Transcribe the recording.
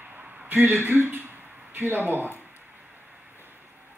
Puis le culte, puis la morale.